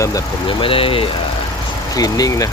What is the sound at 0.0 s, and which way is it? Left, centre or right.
Speech, centre.